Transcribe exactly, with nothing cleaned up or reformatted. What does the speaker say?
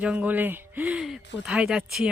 জঙ্গলে কোথায় যাচ্ছি?